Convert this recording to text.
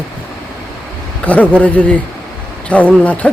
কারো ঘরে যদি চাউল না থাকে।